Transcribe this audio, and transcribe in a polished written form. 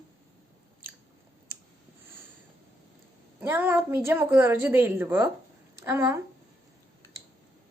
Yalan atmayacağım, o kadar acı değildi bu. Ama.